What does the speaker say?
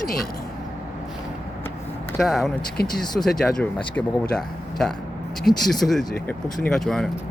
자, 오늘 치킨 치즈 소세지 아주 맛있게 먹어보자. 자, 치킨 치즈 소세지 복순이가 좋아하는.